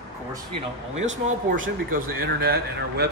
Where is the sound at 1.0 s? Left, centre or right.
Right.